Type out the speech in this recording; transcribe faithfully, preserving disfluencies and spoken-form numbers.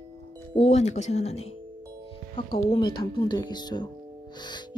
오 하니까 생각나네. 아까 오메 단풍 들겠어요.